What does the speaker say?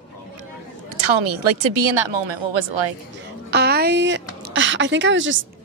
Tell me, like, to be in that moment, what was it like? I think I was just